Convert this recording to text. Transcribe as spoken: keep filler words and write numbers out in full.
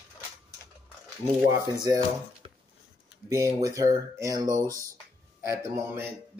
Muwop and Zell being with her and Los at the moment.